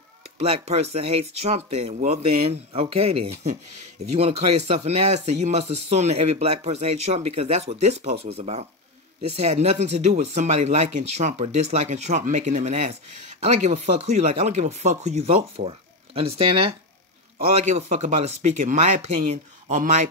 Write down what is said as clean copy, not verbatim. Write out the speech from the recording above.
Black person hates Trump then. Well then, okay then. If you want to call yourself an ass, then you must assume that every black person hates Trump, because that's what this post was about. This had nothing to do with somebody liking Trump or disliking Trump, making them an ass. I don't give a fuck who you like. I don't give a fuck who you vote for. Understand that? All I give a fuck about is speaking my opinion on my